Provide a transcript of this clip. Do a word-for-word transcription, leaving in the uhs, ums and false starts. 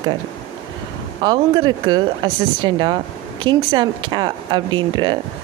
இருக்கார். அவங்களுக்கு அசிஸ்டண்ட்டாக கிங் சாம் கே அப்படின்ற.